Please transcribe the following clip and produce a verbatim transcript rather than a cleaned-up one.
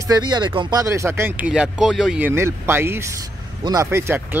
Este día de compadres acá en Quillacollo y en el país, una fecha clave.